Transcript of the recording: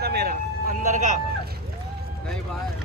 मेरा अंदर का। नहीं भाई।